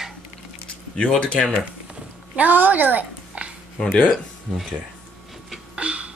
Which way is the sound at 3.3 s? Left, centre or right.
Right.